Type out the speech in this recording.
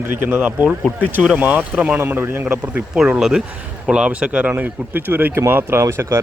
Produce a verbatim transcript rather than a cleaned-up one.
ഇരിക്കുന്നത്. അപ്പോൾ കുട്ടിച്ചൂര മാത്രമാണ് നമ്മുടെ വിഴിഞ്ഞം കടപ്പുറത്ത് ഇപ്പോഴുള്ളത്. അപ്പോൾ ആവശ്യക്കാരാണെങ്കിൽ കുട്ടിച്ചൂരയ്ക്ക് മാത്രം ആവശ്യക്കാർ.